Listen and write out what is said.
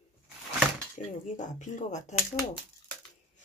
여기가 앞인 것 같아서.